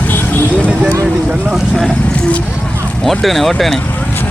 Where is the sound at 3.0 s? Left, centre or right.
Centre.